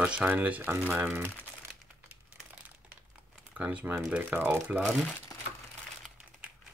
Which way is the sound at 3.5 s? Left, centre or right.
Right.